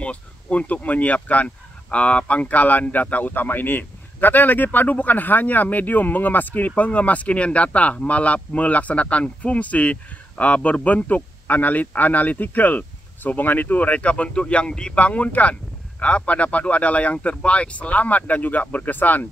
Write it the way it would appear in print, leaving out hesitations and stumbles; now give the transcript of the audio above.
Untuk menyiapkan pangkalan data utama ini. Katanya lagi, PADU bukan hanya medium pengemaskinian data, malah melaksanakan fungsi berbentuk analytical. Sehubungan itu, reka bentuk yang dibangunkan pada PADU adalah yang terbaik, selamat dan juga berkesan.